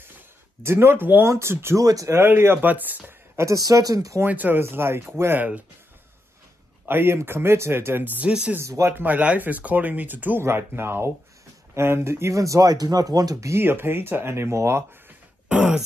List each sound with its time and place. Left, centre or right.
0.6 s speech: right
1.8 s speech: right
2.1 s speech: right
3.3 s speech: right
4.3 s speech: right
6.9 s speech: right
8.3 s speech: centre
8.5 s speech: right
8.9 s speech: right
13.5 s speech: right
15.4 s throat clearing: centre